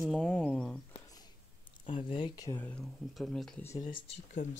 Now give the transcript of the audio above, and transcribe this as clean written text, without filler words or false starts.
Avec, on peut mettre les élastiques comme